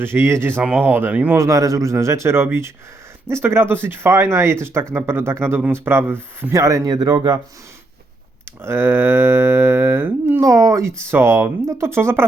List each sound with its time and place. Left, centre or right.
0.0 s speech: right
0.6 s speech: centre
1.4 s speech: right
6.5 s speech: right
6.9 s speech: right
8.6 s humming: right
10.4 s speech: right